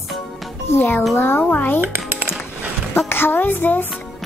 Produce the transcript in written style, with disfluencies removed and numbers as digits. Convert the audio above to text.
Yellow, right? What color is this?